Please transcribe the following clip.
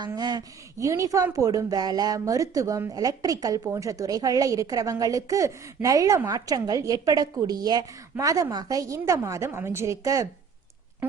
Uniform போடும் வேலை, மருத்துவம், எலக்ட்ரிக்கல் போன்ற துறைகளில் இருக்கிறவங்களுக்கு நல்ல மாற்றங்கள் ஏற்படக்கூடிய மாதமாக இந்த மாதம் அமைஞ்சிருக்கு.